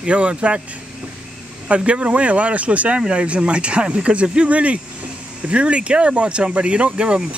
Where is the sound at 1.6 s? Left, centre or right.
Right.